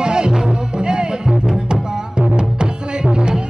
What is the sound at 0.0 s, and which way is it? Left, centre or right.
Music, right.